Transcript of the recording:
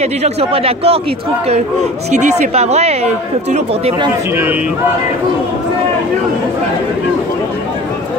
Il y a des gens qui sont pas d'accord, qui trouvent que ce qu'ils disent c'est pas vrai, et ils peuvent toujours porter plainte.